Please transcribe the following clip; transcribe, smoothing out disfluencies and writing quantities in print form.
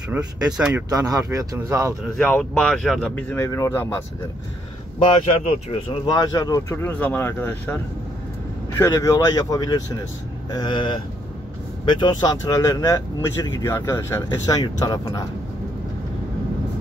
Esenyurt'tan harfiyatınızı aldınız. Yahut Bağcılar'da, bizim evin oradan bahsedelim. Bağcılar'da oturuyorsunuz. Bağcılar'da oturduğunuz zaman arkadaşlar şöyle bir olay yapabilirsiniz. Beton santrallerine mıcır gidiyor arkadaşlar Esenyurt tarafına.